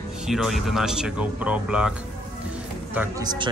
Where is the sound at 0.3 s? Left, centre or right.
Centre.